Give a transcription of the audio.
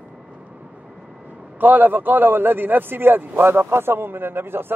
قال فقال والذي نفسي بيدي، وهذا قسم من النبي صلى الله عليه وسلم.